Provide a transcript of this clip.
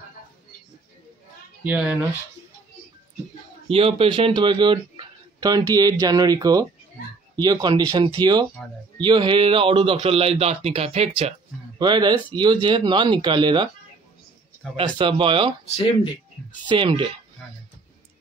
यो हेर्नुहोस्, यो पेसेन्ट तपाईँको 28 जनवरीको यो कन्डिसन थियो। यो हेरेर अरू डक्टरलाई दाँत निकाल फ्याँक्छ, वेयरएज यो चाहिँ ननिकालेर यस्तो भयो। Same day. Same day.